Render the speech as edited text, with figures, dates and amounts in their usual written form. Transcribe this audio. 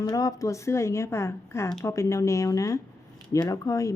รอบตัวเสื้ออย่างเงี้ยค่ะ พอเป็นแนวๆนะ เดี๋ยวเราค่อย